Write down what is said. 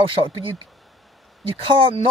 Shot, but you can't not.